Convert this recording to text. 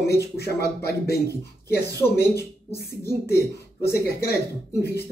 O chamado PagBank, que é somente o seguinte: você quer crédito? Invista.